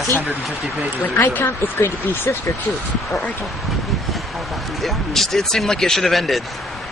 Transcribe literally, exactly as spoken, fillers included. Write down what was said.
one hundred fifty pages. When I come, it's going to be sister too. Or I It just it seemed like it should have ended.